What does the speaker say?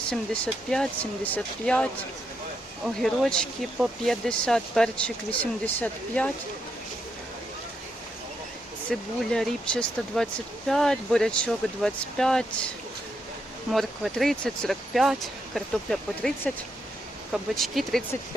75, 75, огірочки по 50, перчик 85, цибуля ріпчаста 25, бурячок 25, морква 30, 45, картопля по 30, кабачки 35.